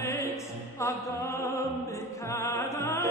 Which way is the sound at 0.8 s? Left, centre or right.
Centre.